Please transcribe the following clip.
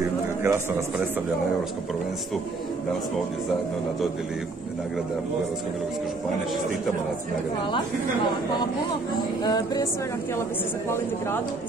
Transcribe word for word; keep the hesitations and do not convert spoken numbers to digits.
Krasno nas predstavlja na Europskom prvenstvu. Danas smo ovdje zajedno na dodjeli nagrada Bjelovarsko-bilogorske županije. Čestitamo na nagradi. Hvala, hvala, hvala puno. E, prije svega htjela bih se zahvaliti gradu.